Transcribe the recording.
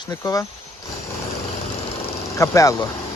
Капелло.